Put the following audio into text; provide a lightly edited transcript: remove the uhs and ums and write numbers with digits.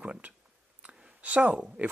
So, if